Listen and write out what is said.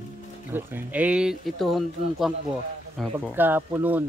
Okay. Eh, ito yung kuwan ko. Apo. Pagka puno.